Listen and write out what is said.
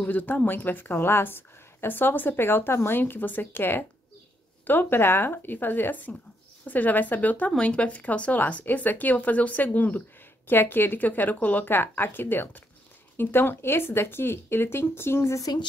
Dúvida do tamanho que vai ficar o laço, é só você pegar o tamanho que você quer, dobrar e fazer assim, ó. Você já vai saber o tamanho que vai ficar o seu laço. Esse aqui eu vou fazer o segundo, que é aquele que eu quero colocar aqui dentro. Então, esse daqui, ele tem 15 centímetros.